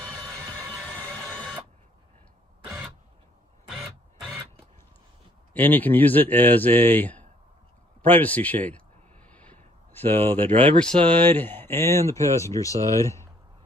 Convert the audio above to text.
And you can use it as a privacy shade. So the driver's side and the passenger side.